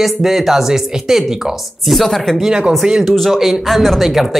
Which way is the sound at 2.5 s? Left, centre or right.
Right.